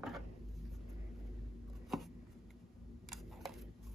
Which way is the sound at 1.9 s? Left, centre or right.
Centre.